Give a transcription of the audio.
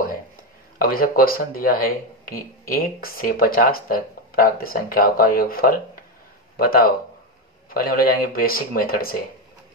है। अब जैसे क्वेश्चन दिया है कि 1 से 50 तक प्राकृतिक संख्याओं का योगफल बताओ। पहले हम लोग जाएंगे बेसिक मेथड से।